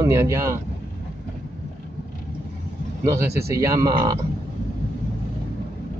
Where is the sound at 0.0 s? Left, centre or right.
Centre.